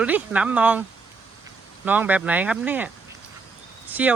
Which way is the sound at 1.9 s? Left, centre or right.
Centre.